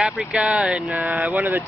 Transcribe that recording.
Africa, and one of the